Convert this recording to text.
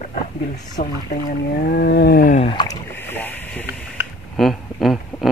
Ambil sontengannya.